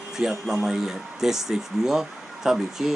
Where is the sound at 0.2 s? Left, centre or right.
Centre.